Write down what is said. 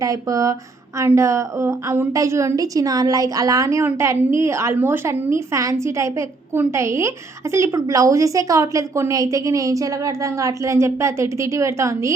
Type and అవి ఉంటాయి చూడండి చిన్న లైక్ అలానే ఉంటాయి అన్నీ. ఆల్మోస్ట్ అన్నీ ఫ్యాన్సీ టైప్ ఎక్కువ ఉంటాయి. అసలు ఇప్పుడు బ్లౌజెసే కావట్లేదు కొన్ని అయితే, నేను ఏం చేయాలో కూడా అర్థం కావట్లేదు అని చెప్పి ఆ తిట్టి తిట్టి పెడతా ఉంది.